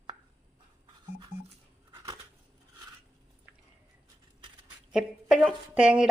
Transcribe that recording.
എപ്പോഴും തേങ്ങ.